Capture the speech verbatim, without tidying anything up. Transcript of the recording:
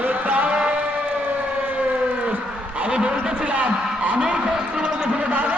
আমি বলতেছিলাম, আমির খসরু বলতেছিল।